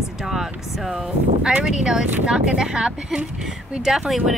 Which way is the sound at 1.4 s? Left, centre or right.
Right.